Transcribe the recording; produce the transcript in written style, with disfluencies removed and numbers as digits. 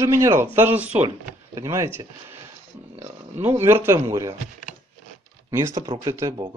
Минерал, та же соль, понимаете? Ну, Мертвое море. Место, проклятое Богом.